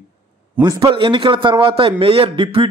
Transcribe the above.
municipal ఎన్నికల తర్వాత mayor, deputy